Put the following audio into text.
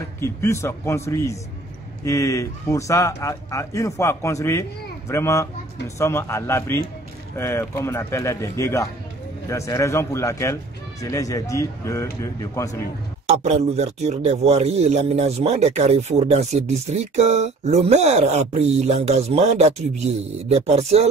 Qu'ils puissent construire. Et pour ça, une fois construit, vraiment, nous sommes à l'abri, comme on appelle, des dégâts. C'est la raison pour laquelle je les ai dit de construire. Après l'ouverture des voiries et l'aménagement des carrefours dans ce district, le maire a pris l'engagement d'attribuer des parcelles.